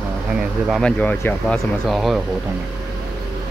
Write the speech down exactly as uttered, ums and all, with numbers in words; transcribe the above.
啊，长点是八万九九，不知道什么时候会有活动。